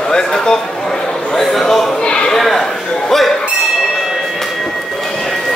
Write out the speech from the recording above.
Боец готов. Боец готов. Время. Бой!